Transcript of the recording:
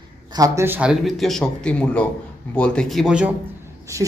খাদ্যের শারীরবৃত্তীয় শক্তি মূল্য বলতে কী বোঝো?